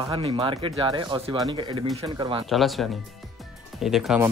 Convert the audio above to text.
बाहर नहीं, मार्केट जा रहे हैं और शिवानी का एडमिशन करवाना। चला शिवानी, ये देखा हम।